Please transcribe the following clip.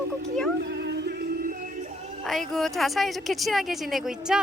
귀여워. 아이고, 다 사이좋게 친하게 지내고 있죠?